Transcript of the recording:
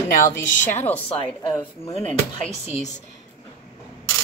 Now, the shadow side of Moon in Pisces.